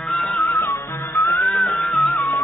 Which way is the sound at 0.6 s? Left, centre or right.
Left.